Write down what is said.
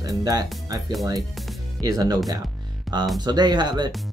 And that, I feel like, is a no doubt. So there you have it.